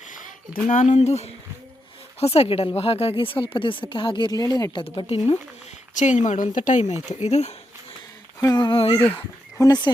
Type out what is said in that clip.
ಇದು ನಾನೊಂದು ಹೊಸ ಗಿಡ ಅಲ್ವ, ಹಾಗಾಗಿ ಸ್ವಲ್ಪ ದಿವಸಕ್ಕೆ ಹಾಗೆ ಇರಲಿ ಹೇಳಿ ನೆಟ್ಟದ್ದು. ಬಟ್ ಇನ್ನು ಚೇಂಜ್ ಮಾಡುವಂಥ ಟೈಮ್ ಆಯಿತು. ಇದು ಹುಣಸೆ.